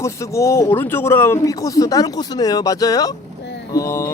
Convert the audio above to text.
코스고 오른쪽으로 가면 B 코스, 다른 코스네요. 맞아요? 네.